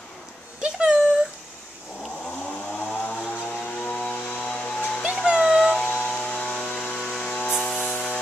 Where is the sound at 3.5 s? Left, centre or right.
Left.